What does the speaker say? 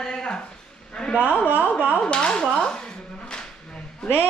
वाह वाह वाह वाह वाह।